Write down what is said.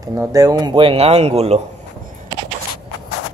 Que nos dé un buen ángulo.